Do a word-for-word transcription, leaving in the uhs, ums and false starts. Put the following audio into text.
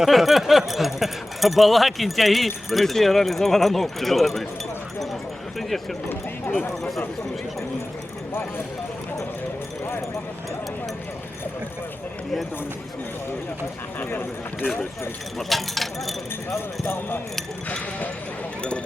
Балакин, Тяги, мы все играли за Вороновку. Тяжело, Борис. Ты где ж тяжело? Я этого не стесняюсь. Есть, Борис. Маша.